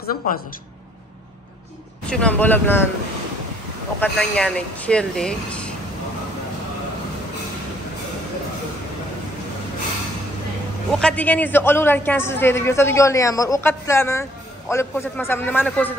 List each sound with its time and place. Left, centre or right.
0.0 s speech: left
2.0 s speech: centre
4.0 s speech: centre
10.9 s a man's voice: centre